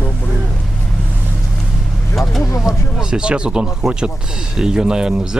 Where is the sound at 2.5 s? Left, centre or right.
Left.